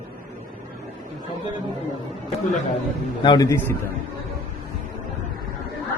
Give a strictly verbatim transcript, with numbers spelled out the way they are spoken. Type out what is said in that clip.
না, ওটি দিচ্ছি তো।